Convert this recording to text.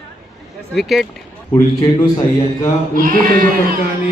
Wicket. पुढील चेंडू साई यांचा उत्कृष्ट असा फटका आणि.